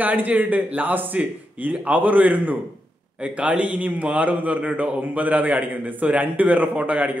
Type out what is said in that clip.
കാണിച്ചു കഴിഞ്ഞിട്ട് ലാസ്റ്റ് ഈ അവർ വരുന്നു, കളി ഇനി മാറും എന്ന് പറഞ്ഞിട്ട് 9:30 കാണിക്കുന്നുണ്ട്. സോ രണ്ടുപേരുടെ ഫോട്ടോ കാണിക്കുന്നു.